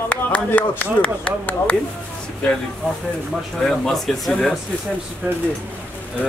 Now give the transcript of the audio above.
Hamdi'yi alkışlıyoruz. Siperlik Aferin maşallah. Ve maskesiyle. Hem maskesi hem siperliği. Evet.